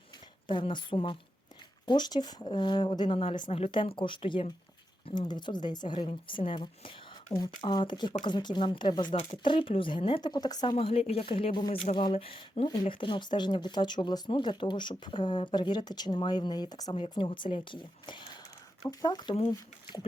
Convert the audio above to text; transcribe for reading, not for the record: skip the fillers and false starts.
Певна сума коштів. Один аналіз на глютен коштує 900, здається, гривень в Сінево. От, а таких показників нам треба здати три, плюс генетику так само, як і Глебу ми здавали. Ну і лягти на обстеження в дитячу обласну для того, щоб перевірити, чи немає в неї так само, як в нього, целіакії. От так, тому.